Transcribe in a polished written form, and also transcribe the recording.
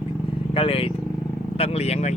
ก็เลย ต้องเลี้ยงมัน